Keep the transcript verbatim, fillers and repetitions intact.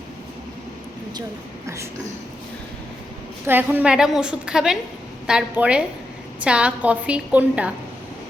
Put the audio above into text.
চলো আসুন। তো এখন ম্যাডাম ওষুধ খাবেন, তারপরে চা কফি কোনটা?